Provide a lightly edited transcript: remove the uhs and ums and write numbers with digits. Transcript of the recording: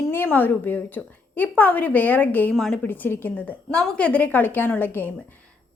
പിന്നെയും അവർ ഉപയോഗിച്ചു. ഇപ്പോൾ അവർ വേറെ ഗെയിമാണ് പിടിച്ചിരിക്കുന്നത്, നമുക്കെതിരെ കളിക്കാനുള്ള ഗെയിം.